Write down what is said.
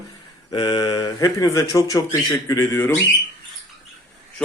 Hepinize çok çok teşekkür ediyorum.